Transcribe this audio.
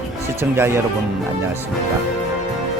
시청자 여러분 안녕하십니까?